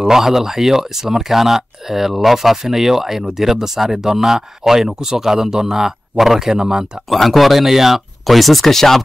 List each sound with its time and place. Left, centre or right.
0.0 s speech: centre
6.5 s speech: centre
7.1 s speech: centre